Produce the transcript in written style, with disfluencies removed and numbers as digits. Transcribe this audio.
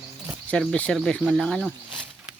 Service-service man lang ano.